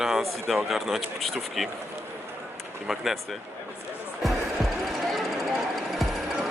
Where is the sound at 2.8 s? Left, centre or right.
Centre.